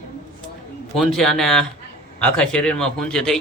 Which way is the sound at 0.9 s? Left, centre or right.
Centre.